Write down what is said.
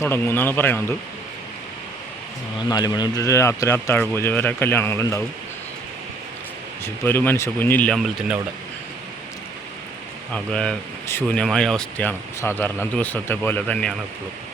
തുടങ്ങുമെന്നാണ് പറയണത്. 4 മണി തൊട്ടിട്ട് രാത്രി അത്താഴപൂജ വരെ കല്യാണങ്ങളുണ്ടാവും. പക്ഷെ ഇപ്പോൾ ഒരു മനുഷ്യക്കുഞ്ഞില്ല അമ്പലത്തിന്റെ അവിടെ. ആകെ ശൂന്യമായ അവസ്ഥയാണ്. സാധാരണ ദിവസത്തെ പോലെ തന്നെയാണ് ഇപ്പോഴും.